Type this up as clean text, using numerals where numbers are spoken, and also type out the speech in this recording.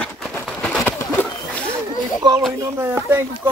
¿Y cómo si no me detengo?